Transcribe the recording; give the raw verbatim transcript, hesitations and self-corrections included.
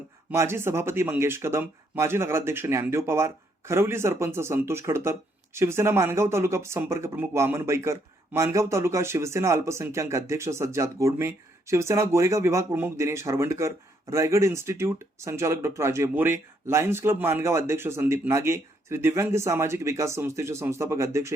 माजी सभापती मंगेश कदम, माजी नगराध्यक्ष ज्ञानदेव पवार, खरवली सरपंच संतोष खडतर, शिवसेना माणगाव तालुका संपर्क प्रमुख वामन बैकर, माणगाव तालुका शिवसेना अल्पसंख्याक अध्यक्ष सज्जाद गोडमे, शिवसेना गोरेगाव विभाग प्रमुख दिनेश हरवंडकर, रायगड इन्स्टिट्यूट संचालक doctor Ajay More, Lions club Mangaon अध्यक्ष संदीप नागे, श्री दिव्यांग सामाजिक विकास संस्थेचे संस्थापक अध्यक्ष.